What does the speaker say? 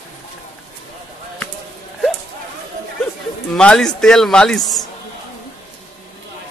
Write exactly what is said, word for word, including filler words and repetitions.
मालिश, तेल मालिश।